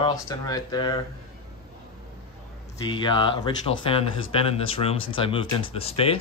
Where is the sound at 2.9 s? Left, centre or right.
Centre.